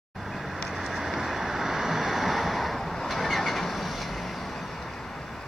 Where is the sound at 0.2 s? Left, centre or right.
Centre.